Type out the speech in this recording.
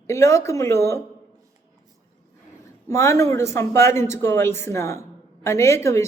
ఈ లోకములో మానవుడు సంపాదించుకోవాల్సిన అనేక.